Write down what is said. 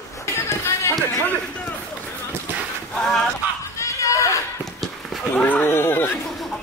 おお。